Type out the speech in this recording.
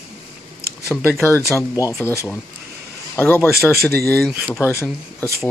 Some big cards I want for this one. I go by Star City Games for pricing. That's 4.